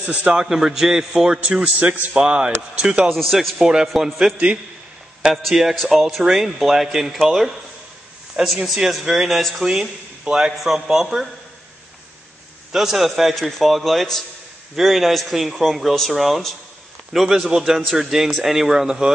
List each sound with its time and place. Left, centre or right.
0.2 s a man's voice: centre
1.6 s a man's voice: right
2.1 s a man's voice: centre
3.1 s speech: centre
3.5 s a man's voice: centre
8.4 s a man's voice: centre
9.7 s a man's voice: centre
12.7 s speech: centre